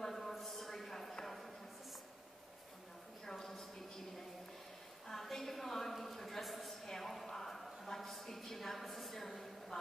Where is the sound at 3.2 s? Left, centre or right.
Centre.